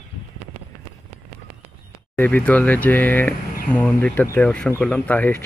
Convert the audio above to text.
দেবীদ্বারে যে মন্দিরটা দর্শন করলাম তা।